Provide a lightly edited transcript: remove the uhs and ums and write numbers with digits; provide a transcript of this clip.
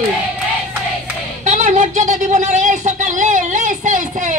আমার মর্যাদা দিব না রে এই সরকার, লে লে সে সে।